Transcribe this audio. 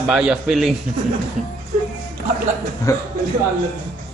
About your feeling? អត់លិតអត់លិត។